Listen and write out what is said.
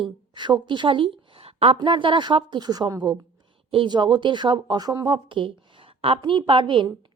শক্তিশালী, আপনার দ্বারা সব কিছু সম্ভব। এই জগতের সব অসম্ভবকে আপনিই পারবেন।